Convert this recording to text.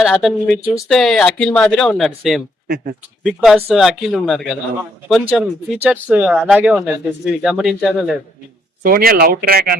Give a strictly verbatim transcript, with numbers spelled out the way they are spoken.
అతను మీరు చూస్తే అఖిల్ మాదిరే ఉన్నాడు, same big boss Akhil ఉన్నారు కదా, కొంచెం ఫీచర్స్ అలాగే ఉన్నాయి. మీరు గమనించారో లేదు. Sonia love track.